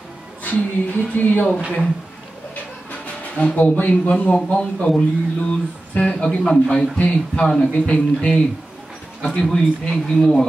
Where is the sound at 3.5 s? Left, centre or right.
Left.